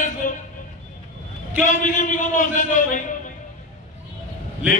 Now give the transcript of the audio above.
को, क्यों बीजेपी को दोष देते हो भाई?